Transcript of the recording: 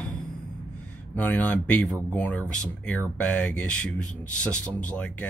99 Beaver going over some airbag issues and systems like